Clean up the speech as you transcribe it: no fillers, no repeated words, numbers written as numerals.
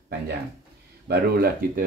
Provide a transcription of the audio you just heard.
Panjang. Barulah kita.